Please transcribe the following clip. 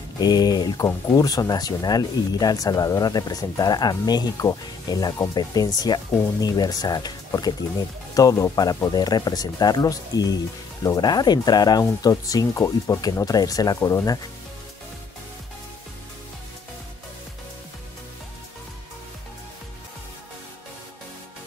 El concurso nacional y ir a El Salvador a representar a México en la competencia universal, porque tiene todo para poder representarlos y lograr entrar a un top 5 y por qué no traerse la corona.